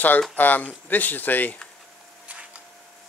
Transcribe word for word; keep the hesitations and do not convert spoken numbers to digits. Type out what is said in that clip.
So um, this is the